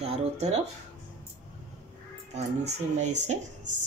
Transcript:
चारों तरफ पानी से मैं इसे।